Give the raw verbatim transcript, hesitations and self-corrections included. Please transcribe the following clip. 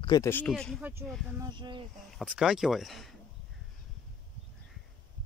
К этой штуке. Нет, не хочу, это она же это... Отскакивает.